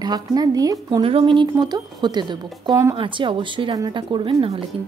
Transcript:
ঢাকনা দিয়ে 15 মিনিট মতো হতে দেবো। কম আঁচে অবশ্যই রান্নাটা করবেন, নাহলে কিন্তু।